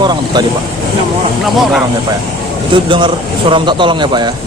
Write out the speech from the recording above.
Orang tadi, Pak? 6 orang. 6 orang ya, Pak ya. Itu dengar suara minta tolong ya, Pak ya?